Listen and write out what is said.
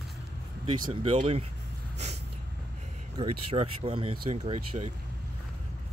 Decent building. Great structure. I mean, it's in great shape.